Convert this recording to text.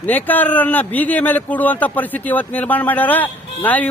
ನೇಕಾರರನ್ನ ಬೀದಿಯ ಮೇಲೆ ಕೂಡುವಂತ ಪರಿಸ್ಥಿತಿ ಇವತ್ತು ನಿರ್ಮಾಣ ಮಾಡ್ಯಾರ. ನಾವು.